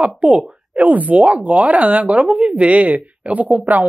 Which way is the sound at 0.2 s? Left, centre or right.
Right.